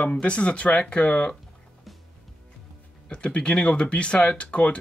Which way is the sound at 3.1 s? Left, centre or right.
Left.